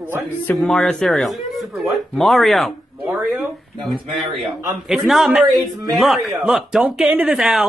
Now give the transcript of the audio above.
What? Super Mario cereal. Super what? Mario. Mario? No, it's Mario. I'm pretty sure it's Mario. Look, don't get into this, Al.